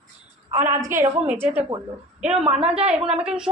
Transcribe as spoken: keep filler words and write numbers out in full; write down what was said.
আর আজকে এরকম মেঝেতে পড়লো, এরকম মানা যায়? এখন আমাকে।